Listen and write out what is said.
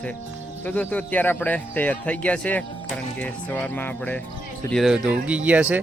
તો દોસ્તો, અત્યારે આપણે તૈયાર થઈ ગયા છે, કારણ કે સવારમાં આપણે સૂર્યદેવ તો ઉગી ગયા છે.